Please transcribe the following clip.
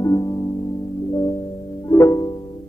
(no speech)